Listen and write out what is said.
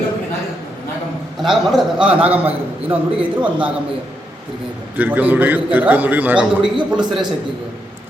ನಾಗಮ್ಮ ಅಲ್ರಿ ಅದು? ಹಾಂ, ನಾಗಮ್ಮ ಆಗಿರ್ಬೇಕು. ಇನ್ನೊಂದು ಹುಡುಗಿ ಐತ್ರಿ, ಒಂದು ನಾಗಮ್ಮ ತಿರ್ಗಿ. ತಿರ್ಕೊಂದ್ ಹುಡುಗಿ ನಾಗಮ್ಮ. ಒಂದು ಹುಡುಗಿಗೆ ಫುಲ್ ಸೀರಿಯಸ್ ಐತಿ ಈಗ.